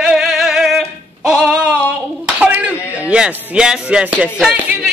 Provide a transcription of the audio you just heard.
Oh, hallelujah. Yes, yes, yes, yes, yes. Thank you,